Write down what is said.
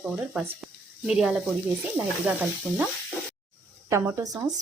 Powder, పసుపు, మిరియాల పొడి వేసి లైట్గా కలుపుకుందాం. Tomato sauce.